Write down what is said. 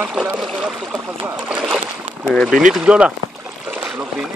למה זה רץ כל כך חזק. בינית גדולה. לא בינית.